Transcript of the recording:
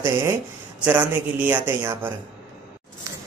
हैं, चराने के लिए आते हैं यहाँ पर।